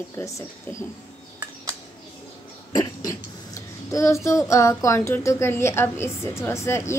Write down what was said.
कर सकते हैं। तो दोस्तों कॉन्टूर तो कर लिया, अब इससे थोड़ा सा ये।